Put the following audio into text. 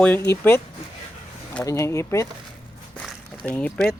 Po yung ipit. Ayan yung ipit. Ito yung ipit.